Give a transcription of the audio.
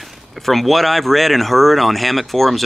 From what I've read and heard on hammock forums